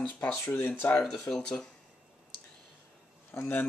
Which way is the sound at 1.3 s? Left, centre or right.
Centre.